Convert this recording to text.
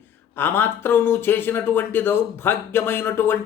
ఆ మాత్రం నువ్వు చేసినటువంటి దౌర్భాగ్యమైనటువంటి.